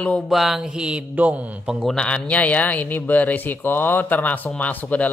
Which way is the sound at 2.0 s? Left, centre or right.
Centre.